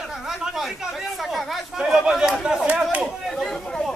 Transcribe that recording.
Sacanagem, pai. Tá de sacanagem, Senhor Bandeira, tá certo?